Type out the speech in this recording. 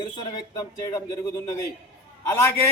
నిరసన వ్యక్తం చేయడం జరుగుతున్నది. అలాగే.